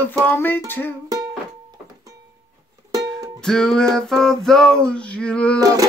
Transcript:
For me too. Do it for those you love.